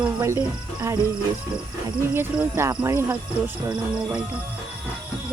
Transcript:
মোবাইলটা হারিয়ে গিয়েছিলো। হারিয়ে গিয়েছিলো বলতে আমারই হয়তো দোষ, কারণ মোবাইলটা।